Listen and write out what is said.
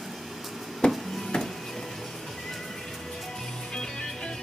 (no speech)